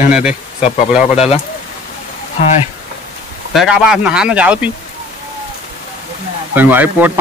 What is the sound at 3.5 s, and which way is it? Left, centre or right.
Speech, centre.